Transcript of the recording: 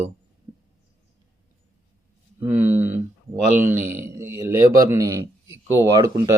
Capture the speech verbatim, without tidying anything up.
వాళ్ళని లేబర్ని ఎక్కువ వాడుకుంటారు.